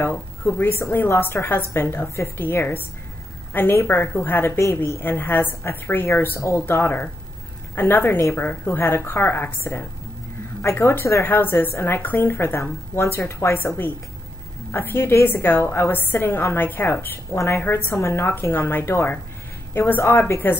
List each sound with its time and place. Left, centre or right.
0.0 s a woman's voice: left
6.3 s speech: left
6.7 s a woman's voice: left
10.6 s speech: left
11.2 s a woman's voice: left